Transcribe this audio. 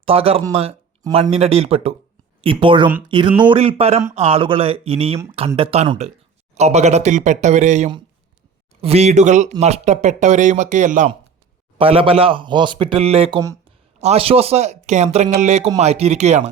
തകർന്ന് മണ്ണിനടിയിൽപ്പെട്ടു. ഇപ്പോഴും 200-ൽ പരം ആളുകളെ ഇനിയും കണ്ടെത്താനുണ്ട്. അപകടത്തിൽപ്പെട്ടവരെയും വീടുകൾ നഷ്ടപ്പെട്ടവരെയുമൊക്കെയെല്ലാം പല പല ഹോസ്പിറ്റലിലേക്കും ആശ്വാസ കേന്ദ്രങ്ങളിലേക്കും മാറ്റിയിരിക്കുകയാണ്.